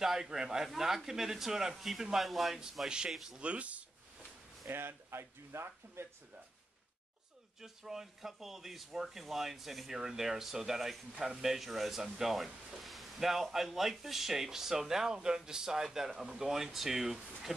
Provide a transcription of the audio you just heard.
Diagram. I have not committed to it. I'm keeping my lines, my shapes loose, and I do not commit to them. Also, just throwing a couple of these working lines in here and there so that I can kind of measure as I'm going. Now, I like the shape, so now I'm going to decide that I'm going to commit.